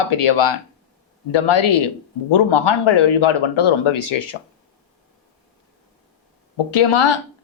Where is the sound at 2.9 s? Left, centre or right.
Left.